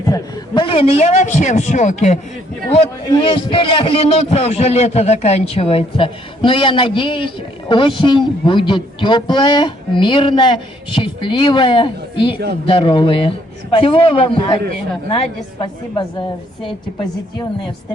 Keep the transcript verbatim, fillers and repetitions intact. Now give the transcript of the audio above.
Блин, я вообще в шоке. Вот не успели оглянуться, уже лето заканчивается. Но я надеюсь, осень будет теплая, мирная, счастливая и здоровая. Всего вам Наде, хорошего. Наде спасибо за все эти позитивные встречи.